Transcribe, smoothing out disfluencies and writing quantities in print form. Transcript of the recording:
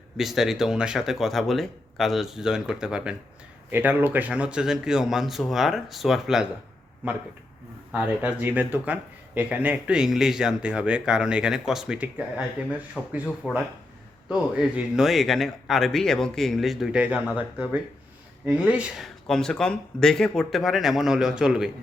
বিস্তারিত ওনার সাথে কথা বলে কাজে জয়েন করতে পারবেন। এটার লোকেশান হচ্ছে যে কি ওমান সোহার সোহার প্লাজা মার্কেট। আর এটা জিমের দোকান। এখানে একটু ইংলিশ জানতে হবে, কারণ এখানে কসমেটিক আইটেমের সব কিছু প্রোডাক্ট, তো এই জন্যই এখানে আরবি এবং কি ইংলিশ দুইটাই জানা থাকতে হবে। ইংলিশ কমসে কম দেখে পড়তে পারেন এমন হলেও চলবে।